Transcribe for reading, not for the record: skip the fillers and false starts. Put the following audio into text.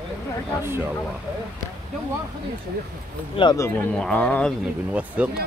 ما شاء الله. هذا أبو معاذ، نبي نوثق.